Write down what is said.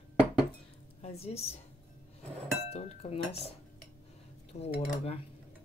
А здесь столько у нас творога.